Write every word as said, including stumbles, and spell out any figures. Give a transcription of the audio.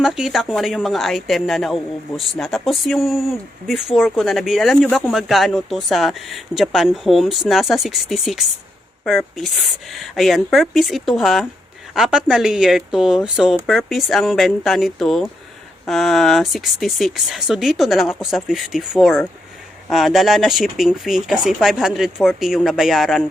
Makita kung ano yung mga item na nauubos na. Tapos yung before ko na nabili, alam nyo ba kung magkano to sa Japan Homes? Nasa sixty-six per piece. Ayan, per piece ito ha. Apat na layer to. So, per piece ang benta nito, ah, sixty-six. So, dito na lang ako sa fifty-four. Ah, dala na shipping fee kasi five hundred forty yung nabayaran.